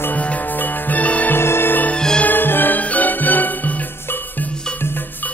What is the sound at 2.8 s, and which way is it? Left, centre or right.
Music, left.